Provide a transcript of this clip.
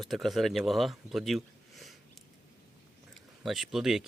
Ось така середня вага плодів. Значить, плоди, які